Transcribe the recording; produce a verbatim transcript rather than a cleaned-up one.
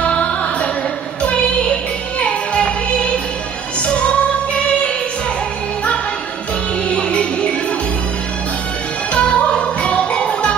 儿对眼泪，说给谁来听？到头来。